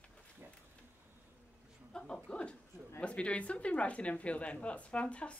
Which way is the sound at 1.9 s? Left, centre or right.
Centre.